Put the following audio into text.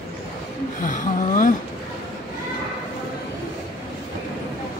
Aha.